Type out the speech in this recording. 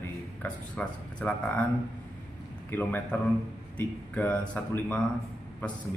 Kasus kecelakaan kilometer 315 plus.